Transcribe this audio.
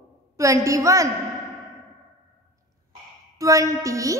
21, 20.